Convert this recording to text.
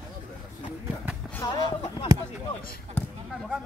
No, così, noi.